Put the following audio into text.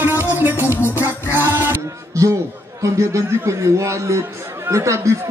Yo, kwambia ganji kwenye wallet, leta beef.